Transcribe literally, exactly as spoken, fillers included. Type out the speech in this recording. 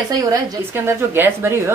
ऐसा ही हो रहा है, इसके अंदर जो गैस भरी हुई है।